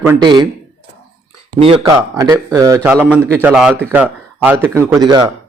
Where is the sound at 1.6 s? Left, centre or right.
Centre.